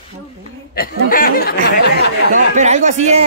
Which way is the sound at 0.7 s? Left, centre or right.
Left.